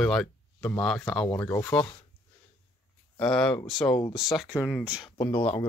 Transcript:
Like the mark that I want to go for. So the second bundle that I'm going